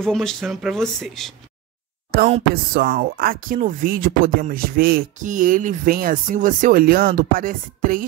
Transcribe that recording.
Eu vou mostrando para vocês. Então, pessoal, aqui no vídeo podemos ver que ele vem assim, você olhando, parece três.